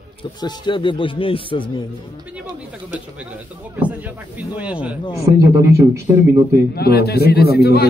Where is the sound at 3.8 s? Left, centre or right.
Centre.